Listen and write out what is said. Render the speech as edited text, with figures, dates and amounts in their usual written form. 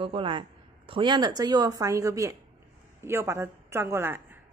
过来，同样的，这又要翻一个遍，又把它转过来。